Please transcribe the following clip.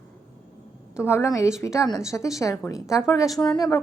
তো ভাবলাম এই রেসিপিটা আপনাদের সাথে শেয়ার করি। তারপর গ্যাস উনানে আবার